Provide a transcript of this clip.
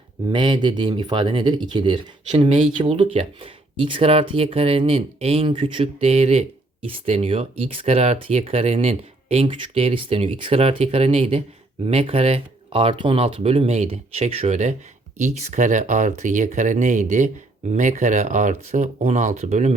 M dediğim ifade nedir? 2'dir. Şimdi M2 bulduk ya. X kare artı y karenin en küçük değeri isteniyor. X kare artı y karenin en küçük değeri isteniyor. X kare artı y kare neydi? M kare artı 16 bölü m'ydi. Çek şöyle. X kare artı y kare neydi? M kare artı 16 bölü